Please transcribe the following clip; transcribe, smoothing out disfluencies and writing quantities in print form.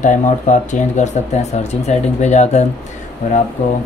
Time out को आप change कर सकते हैं सर्चिंग सेटिंग पे जाकर, और आपको।